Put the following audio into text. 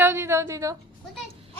দাও, দিয়ে দাও, দিয়ে দাও। কোথায়?